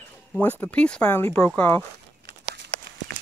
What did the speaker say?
Once the piece finally broke off.